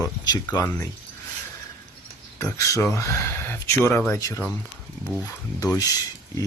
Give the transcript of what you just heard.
Чеканний. Так що вчора вечором був дощ і.